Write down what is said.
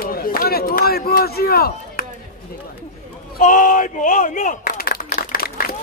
On je tvoj Božio! Ajmo, ajmo!